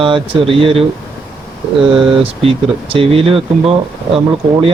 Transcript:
ചെറിയൊരു സ്പീക്കർ ചെവിയിൽ വെക്കുമ്പോൾ നമ്മൾ കോൾ.